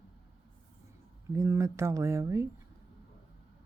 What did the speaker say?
Він металевий.